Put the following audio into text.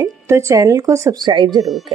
तो चैनल को सब्सक्राइब जरूर करें।